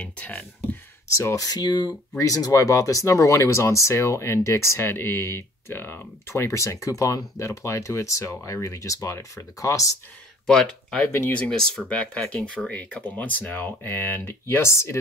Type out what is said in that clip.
910. So a few reasons why I bought this. Number one, it was on sale and Dick's had a 20% coupon that applied to it. So I really just bought it for the cost. But I've been using this for backpacking for a couple months now. And yes, it